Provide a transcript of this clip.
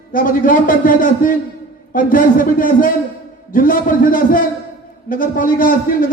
त्यामध्ये ग्रामपंचायत असतील, पंचायत समिती असेल, जिल्हा परिषद असेल, नगरपालिका असतील.